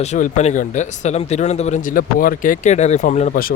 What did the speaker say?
പശു വിൽപ്പനയ്ക്കുണ്ട്. സ്ഥലം തിരുവനന്തപുരം ജില്ല പൂവാർ KK diary ഫാമിലാണ് പശു.